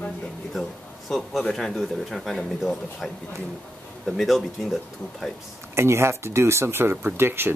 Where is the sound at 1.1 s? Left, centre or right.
Centre.